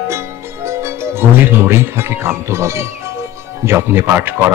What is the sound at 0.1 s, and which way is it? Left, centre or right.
Music, right.